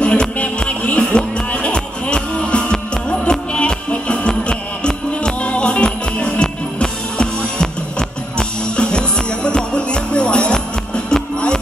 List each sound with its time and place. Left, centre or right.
0.0 s music: left